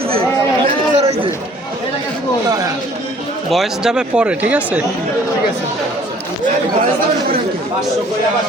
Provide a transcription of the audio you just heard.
বয়স যাবে পরে, ঠিক আছে। ঠিক আছে।